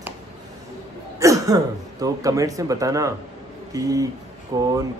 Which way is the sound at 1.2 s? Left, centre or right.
Centre.